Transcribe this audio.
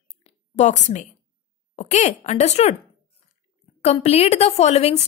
Box में। Okay, understood. Complete the following.